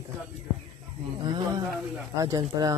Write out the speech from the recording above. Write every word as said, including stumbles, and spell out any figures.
Ah, ah, dyan pala.